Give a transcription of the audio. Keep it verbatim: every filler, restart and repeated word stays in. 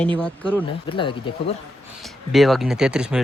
એની વાત કરું ને, કેટલા વાગી જાય ખબર? બે વાગીને તેત્રીસ મિનિટ.